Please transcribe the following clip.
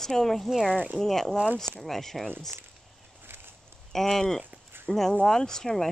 Over here, you get lobster mushrooms. And the lobster